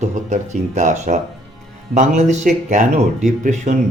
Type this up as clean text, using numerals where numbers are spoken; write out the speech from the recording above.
আত্মহত্যার চিন্তা আসা। বাংলাদেশে কেন ডিপ্রেশন